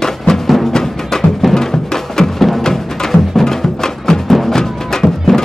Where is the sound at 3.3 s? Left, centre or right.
Centre.